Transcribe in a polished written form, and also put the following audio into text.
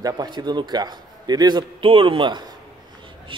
Dá partida no carro. Beleza, turma?